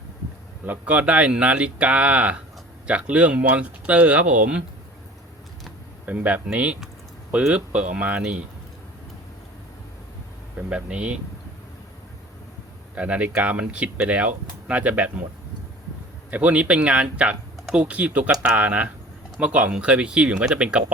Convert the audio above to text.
แล้วก็ได้นาฬิกาจากเรื่อง Monster ครับผม เป็นแบบนี้ปึ๊บเปิดออกมานี่ เป็นแบบนี้ แต่นาฬิกามันขิดไปแล้ว น่าจะแบตหมด ไอ้พวกนี้เป็นงานจากตู้คีบตุ๊กตานะ เมื่อก่อนผมเคยไปคีบอยู่ก็จะเป็นกระป๋อง